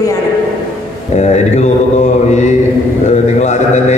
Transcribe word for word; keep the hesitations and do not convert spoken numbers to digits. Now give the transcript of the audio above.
എനിക്ക് തോന്നുന്നു ഈ നിങ്ങളാരും തന്നെ.